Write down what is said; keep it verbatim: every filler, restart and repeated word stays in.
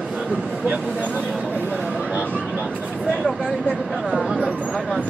線路借りてるから。